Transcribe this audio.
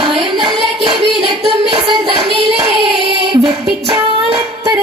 നല്ല കിബിനത്തും മിസർ തന്നിലേ. വെപ്പിച്ചാലെത്ര.